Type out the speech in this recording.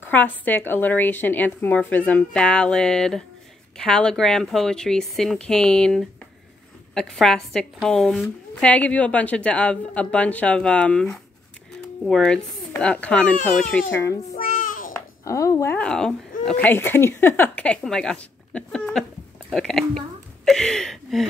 Acrostic, alliteration, anthropomorphism, ballad, calligram poetry, cinquain, ekphrastic poem. Okay, I give you a bunch of words, common poetry terms. Oh wow. Okay, can you? Okay, oh my gosh. Okay.